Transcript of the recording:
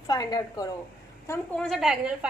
Find out करो। तो हम कौन सा डायगोनल।